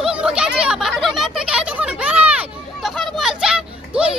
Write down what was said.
ঢুকেছি, বাথরুমের থেকে যখন বেড়ায় তখন বলছে তুই।